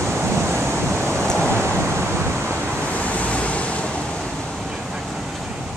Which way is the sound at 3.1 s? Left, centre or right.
Left.